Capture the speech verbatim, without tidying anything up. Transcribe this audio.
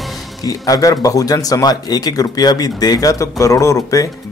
कि अगर बहुजन समाज एक एक रुपया भी देगा तो करोड़ों रुपए।